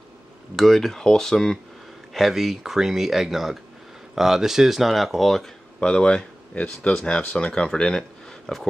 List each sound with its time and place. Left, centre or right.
0.6 s speech: centre
2.1 s speech: centre
5.8 s speech: centre